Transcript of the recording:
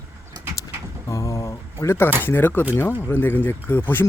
올렸다가 다시 내렸거든요. 그런데 이제 그 보신